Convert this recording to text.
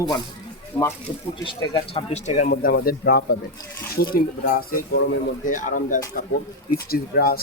মাত্র 25 টাকা 26 টাকার মধ্যে আমাদের ব্রা পাবেন। সুতি ব্রা আছে, গরমের মধ্যে আরামদায়ক কাপড়, স্টিচ ব্রা।